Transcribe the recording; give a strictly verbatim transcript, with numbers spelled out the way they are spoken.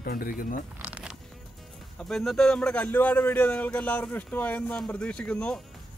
ഇട്ടുകൊണ്ടിരിക്കുന്നത്. അപ്പോൾ ഇന്നത്തെ നമ്മുടെ കല്ലുവാഴ വീഡിയോ നിങ്ങൾക്ക് എല്ലാവർക്കും ഇഷ്ടമായെന്ന് ഞാൻ പ്രതീക്ഷിക്കുന്നു.